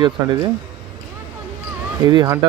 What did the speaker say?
అండి. ఇది హంటర్.